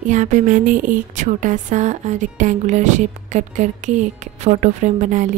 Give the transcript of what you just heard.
यहाँ पे मैंने एक छोटा सा rectangular shape cut करके एक फ़ोटो फ्रेम बना लिया।